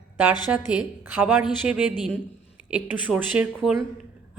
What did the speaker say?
তার সাথে খাবার হিসেবে দিন একটু সর্ষের খোল।